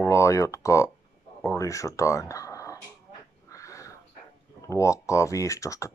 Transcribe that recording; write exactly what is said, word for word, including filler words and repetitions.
Jotka olisi jotain luokkaa viisitoista.